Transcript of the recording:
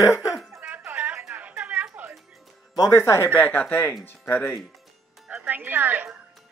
Aleatório, Tainá. Muito aleatório. Vamos ver se a Rebeca atende? Pera aí. Ela tá em casa.